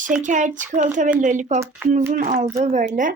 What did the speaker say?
Şeker, çikolata ve lollipopumuzun olduğu böyle.